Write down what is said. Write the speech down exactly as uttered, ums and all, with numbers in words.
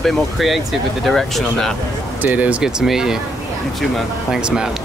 A bit more creative with the direction on that. Dude, it was good to meet you. You too, man. Thanks, Matt.